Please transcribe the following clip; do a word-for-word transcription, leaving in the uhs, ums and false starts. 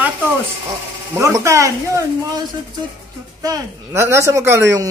Sapatos. Ah, mag- mag- Jordan, yun, mga suit-suit, Jordan. Na, nasa magkano yung